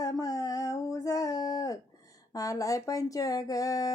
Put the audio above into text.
मौज आलाय पंचग.